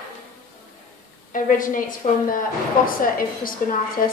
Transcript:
Originates from the fossa infraspinatus